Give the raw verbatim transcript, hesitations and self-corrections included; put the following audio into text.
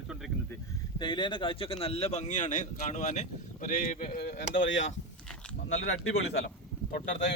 ണ്ടിരിക്കുന്നത്. തേയിലേന്റെ കാഴ്ചയൊക്കെ നല്ല ഭംഗിയാണ് കാണുവാൻ. ഒരു ഏഹ്, എന്താ പറയുക, നല്ലൊരു അടിപൊളി സ്ഥലം. തൊട്ടടുത്ത.